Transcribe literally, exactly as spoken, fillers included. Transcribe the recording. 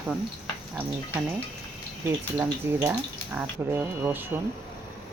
এখন আমি এখানে দিয়েছিলাম জিরা আর করে রসুন।